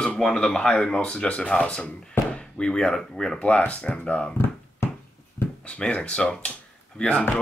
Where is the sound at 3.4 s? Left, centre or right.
Left.